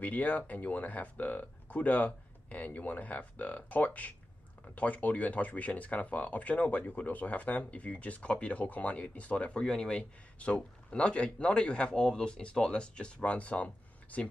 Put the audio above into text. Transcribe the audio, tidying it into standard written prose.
NVIDIA, and you want to have the CUDA, and you want to have the Torch. Torchaudio and Torchvision is kind of optional, but you could also have them. If you just copy the whole command, it install that for you anyway. So now that you have all of those installed, let's just run some simple